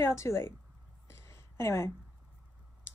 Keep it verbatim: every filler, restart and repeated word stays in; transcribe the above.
Too late. Anyway.